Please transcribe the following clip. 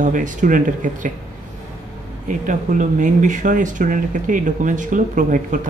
হবে স্টুডেন্টের ক্ষেত্রে। এটা হলো মেইন বিষয়, স্টুডেন্টের ক্ষেত্রে এই ডকুমেন্টসগুলো প্রোভাইড করতে।